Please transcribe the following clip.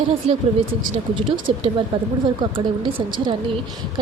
రాశిలోకి ప్రవేశించిన కుజుడు సెప్టెంబర్ 13 వరకు అక్కడే ఉండి సంచారాన్ని.